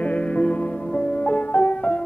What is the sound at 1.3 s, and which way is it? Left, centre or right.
Music, left.